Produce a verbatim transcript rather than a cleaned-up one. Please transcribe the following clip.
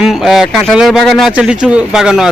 কাঁঠালের বাগানও আছে, লিচু বাগানও।